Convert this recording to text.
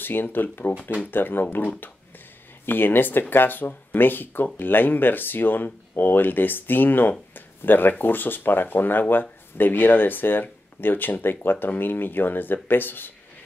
Del Producto Interno Bruto. Y en este caso, México, la inversión o el destino de recursos para Conagua debiera de ser de 84 mil millones de pesos.